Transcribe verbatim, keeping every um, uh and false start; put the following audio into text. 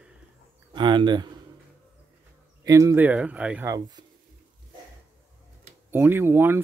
And uh, in there I have only one.